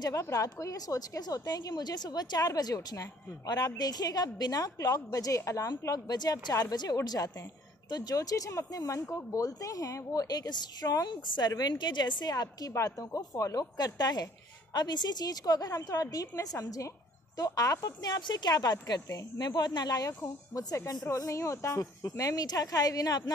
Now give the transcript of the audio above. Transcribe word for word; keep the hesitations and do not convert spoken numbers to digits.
जब आप रात को ये सोच के सोते हैं कि मुझे सुबह चार बजे उठना है और आप देखिएगा बिना क्लॉक बजे, अलार्म क्लॉक बजे आप चार बजे उठ जाते हैं। तो जो चीज़ हम अपने मन को बोलते हैं वो एक स्ट्रॉन्ग सर्वेंट के जैसे आपकी बातों को फॉलो करता है। अब इसी चीज़ को अगर हम थोड़ा डीप में समझें तो आप अपने आप से क्या बात करते हैं? मैं बहुत नालायक हूँ, मुझसे कंट्रोल नहीं होता, मैं मीठा खाए बिना अपना।